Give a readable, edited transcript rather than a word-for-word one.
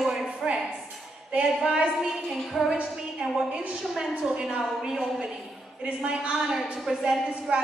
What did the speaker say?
Were in France. They advised me, encouraged me, and were instrumental in our reopening. It is my honor to present this